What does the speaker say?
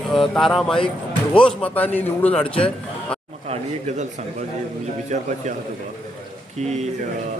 तारा mic भरघोस मतांनी निवडून हाडचे. म्हाका आनी एक गजाल सांगपाची, म्हणजे विचारपाची आहा तुका की.